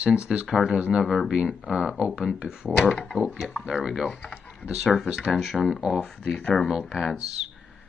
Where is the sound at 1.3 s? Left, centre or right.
Right.